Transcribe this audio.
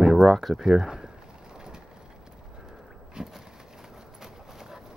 Many rocks up here.